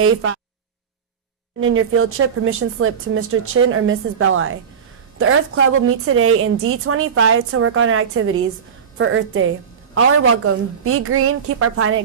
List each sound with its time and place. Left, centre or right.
0.0 s a woman's voice: right
1.6 s a woman's voice: right